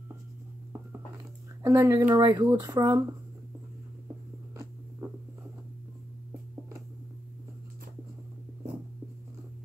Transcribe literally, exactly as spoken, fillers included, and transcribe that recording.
And then you're gonna write who it's from.